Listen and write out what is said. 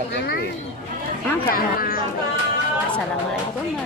Mama. Enggak mau. Assalamualaikum.